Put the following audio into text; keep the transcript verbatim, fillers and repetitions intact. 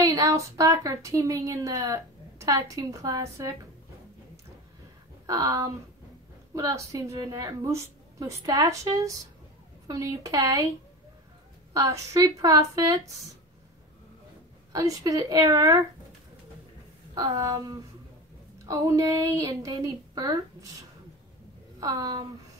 And Al Spock are teaming in the Tag Team Classic. Um, what else teams are in there? Moustaches from the U K. Uh, Street Profits. Undisputed Era. Um, One and Danny Burch. Um,